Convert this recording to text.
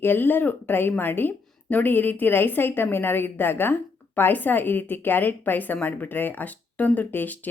ಎಲ್ಲರೂ ಟ್ರೈ ಮಾಡಿ ನೋಡಿ. ಈ ರೀತಿ ರೈಸ್ ಐಟಮ್ ಏನಾದ್ರು ಇದ್ದಾಗ ಪಾಯಸ, ಈ ರೀತಿ ಕ್ಯಾರೆಟ್ ಪಾಯಸ ಮಾಡಿಬಿಟ್ರೆ ಅಷ್ಟೊಂದು ಟೇಸ್ಟಿ.